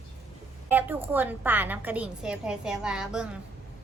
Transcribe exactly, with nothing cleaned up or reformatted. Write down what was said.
แซ่บทุกคน ป่าน้ำกระดิ่งแซ่บแท้แซ่บว่าเบิ่ง.